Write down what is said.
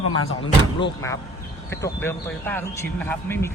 ประมาณ 2-3 ลูกนะครับ กระจกเดิมโตโยต้าทุกชิ้นนะครับไม่มี